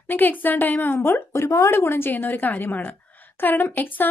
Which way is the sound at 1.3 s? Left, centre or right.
Left.